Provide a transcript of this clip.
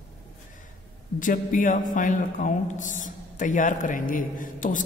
जब भी आप फाइनल अकाउंट्स तैयार करेंगे तो।